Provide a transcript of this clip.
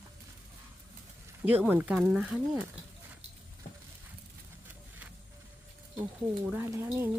เยอะเหมือนกันนะคะเนี่ย โอ้โห ได้แล้วนี่